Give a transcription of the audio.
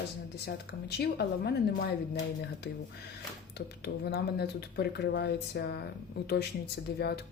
Десятка мечів, але в мене немає від неї негативу. Тобто вона мене тут перекривається, уточнюється дев'яткою.